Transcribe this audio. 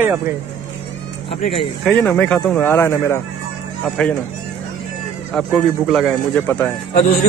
आप खाइए, आपने खाइए, खाइए ना, मैं खाता हूँ ना, आ रहा है ना मेरा, आप खाइए ना, आपको भी भूख लगा है मुझे पता है। और दूसरी।